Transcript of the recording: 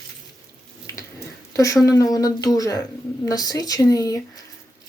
То що воно, ну, воно дуже насичене і.